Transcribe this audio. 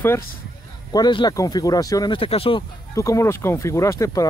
¿Cuál es la configuración? En este caso, ¿tú cómo los configuraste para